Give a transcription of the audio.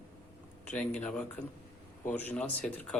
Rengine bakın. Orijinal sedir.